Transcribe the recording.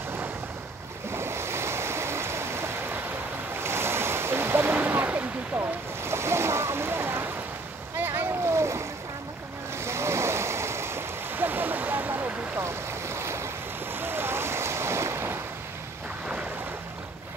Eh, ganun natin dito. Yan na, ano yan ah. Kaya ayaw ko sumasama sa mga ganun. Diyan ka maglalaro dito.